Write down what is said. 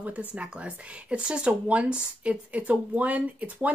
With this necklace. It's just a one, it's one.